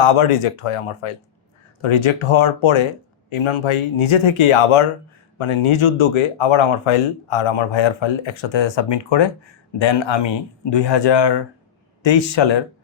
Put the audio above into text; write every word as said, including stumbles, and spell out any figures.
আবার রিজেক্ট হয় আমার ফাইল। তো রিজেক্ট হওয়ার পরে ইমরান ভাই নিজে থেকেই আবার, মানে নিজ উদ্যোগে আবার আমার ফাইল আর আমার ভাইয়ার ফাইল একসাথে সাবমিট করে। দেন আমি দুই হাজার তেইশ সালের।